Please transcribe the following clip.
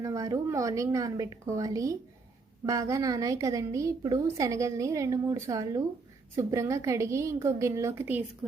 వారు మార్నింగ్ నానబెట్టుకోవాలి. బాగా నానాయి కదండి. ఇప్పుడు శనగల్ని 2-3 సార్లు శుభ్రంగా కడిగి ఇంకో గిన్నెలోకి తీసుకుని.